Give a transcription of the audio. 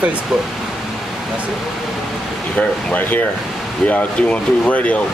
Facebook. That's it. You heard it right here. We are 313 Radio.